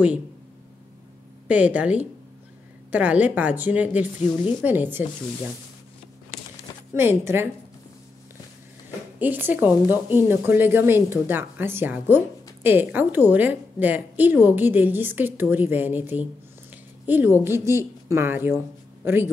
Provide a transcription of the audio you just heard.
Cui pedali tra le pagine del Friuli Venezia Giulia. Mentre il secondo, in collegamento da Asiago, è autore de I luoghi degli scrittori veneti, I luoghi di Mario Rigoni.